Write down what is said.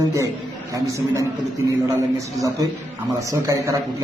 विनंती आहे की आम्ही संविधानिक पद्धतीने लढा लढण्यासाठी जातोय, आम्हाला सहकार्य करा. कुठल्या.